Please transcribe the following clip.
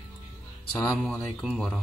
Assalamualaikum.